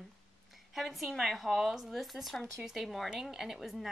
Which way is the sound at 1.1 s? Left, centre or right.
Centre.